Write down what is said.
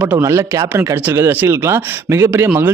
ஒரு நல்ல கேப்டன் கிடைச்சிருக்கிறது ரசிகர்களுக்கெல்லாம் மிகப்பெரிய மகிழ்ச்சி.